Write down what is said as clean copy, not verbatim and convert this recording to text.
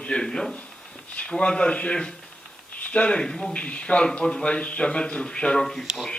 Ziemią składa się z czterech długich hal po 20 metrów szerokich po